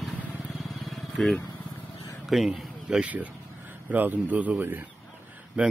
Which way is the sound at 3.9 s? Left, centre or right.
Right.